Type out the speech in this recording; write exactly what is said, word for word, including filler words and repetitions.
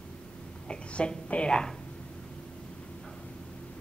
Etcétera.